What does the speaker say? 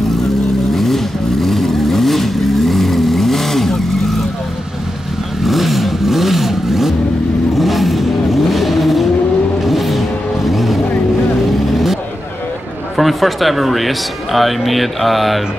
For my first ever race, I made a